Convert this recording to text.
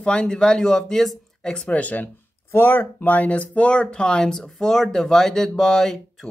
Find the value of this expression. 4 minus 4 times 4 divided by 2.